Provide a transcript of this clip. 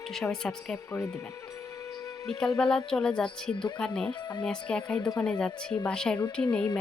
একটু সবাই সাবস্ক্রাইব করে দিবেন। বিকালবেলা চলে যাচ্ছি দোকানে। আমি আজকে একাই দোকানে যাচ্ছি, বাসায় রুটি নেই।